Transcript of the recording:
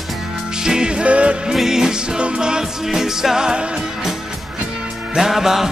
She hurt me so much inside. Now.